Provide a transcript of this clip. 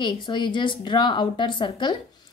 Okay, so you just draw outer circle.